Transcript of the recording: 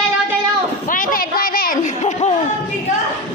Quay bên, quay bên.